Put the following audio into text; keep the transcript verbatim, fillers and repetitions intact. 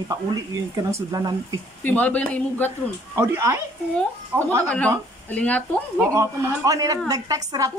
Pauli yun ka ng sudlanan eh. Uy, mahal ba yan ang imugat ron? Oh, di ay? Oo. Tamo na ka Oh, ano ba? ng alingatong. Uy, Oo. Ginoo ko, mahal Oh, ni nag- nag-text ra.